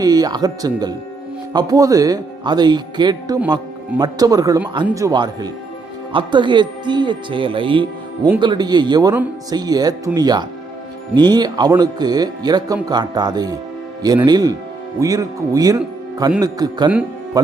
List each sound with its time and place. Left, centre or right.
0.0 s speech: centre